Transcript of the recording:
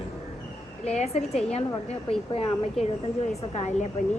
Laser ചെയ്യാമെന്ന് പറഞ്ഞു. അപ്പോൾ ഇപ്പോൾ അമ്മയ്ക്ക് 75 വയസ്സൊക്കെ ആയില്ലേ, അപ്പോൾ ഇനി.